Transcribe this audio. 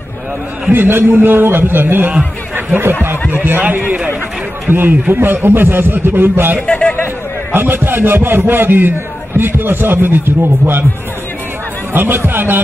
Mi nenyun neo kabisa ne kotab checheng. Koma sasa chebo wheelbarrow. Amache any aborwok biik chekosome ng'echerok kobwan. Amache anam.